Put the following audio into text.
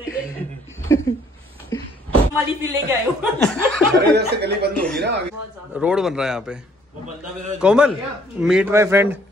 वाली फील लेके आए हो। अरे इधर से गली बंद होगी ना आगे। रोड बन रहा है यहाँ पे। Komal, meet my friend.